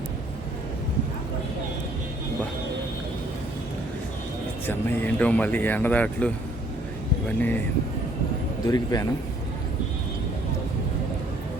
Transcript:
బా, చెన్నై ఏంటో మళ్ళీ ఎండదాట్లు ఇవన్నీ దొరికిపోయాను.